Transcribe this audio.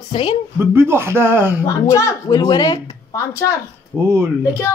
بتبيض وحدها. وعم شرط. والوراك. وعم شرط. قول. ده كده.